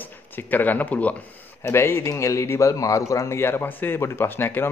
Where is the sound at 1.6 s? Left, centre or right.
Left.